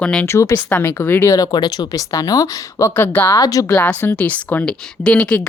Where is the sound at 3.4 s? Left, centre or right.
Left.